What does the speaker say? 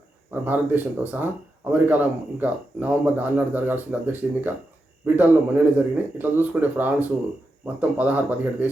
మన భారతదేశంతో సహా. అమెరికాలో ఇంకా నవంబర్ 4 నాడు జరగాల్సిన అధ్యక్ష ఎన్నిక. బ్రిటన్లో మొన్ననే జరిగినాయి. ఇట్లా చూసుకుంటే ఫ్రాన్స్ మొత్తం 16-17 దేశాలు.